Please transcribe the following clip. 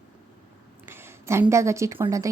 ಸಣ್ಣದಾಗಿ ಹಚ್ಚಿಟ್ಕೊಂಡಂಥ.